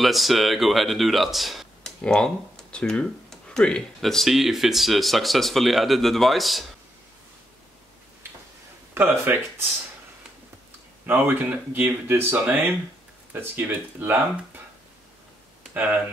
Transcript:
Let's go ahead and do that. 1, 2, 3. Let's see if it's successfully added the device. Perfect. Now we can give this a name. Let's give it lamp. And